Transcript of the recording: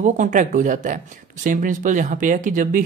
वो कॉन्ट्रैक्ट हो जाता है। तो सेम प्रिंसिपल यहाँ पे है कि जब भी